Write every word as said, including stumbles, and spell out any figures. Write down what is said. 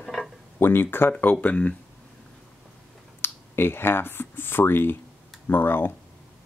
When you cut open a half-free morel,